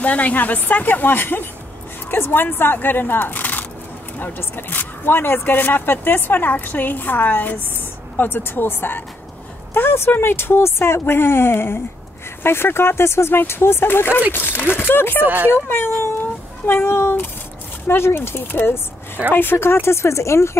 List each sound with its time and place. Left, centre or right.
0.0 s speech: left
15.2 s speech: right
15.5 s speech: left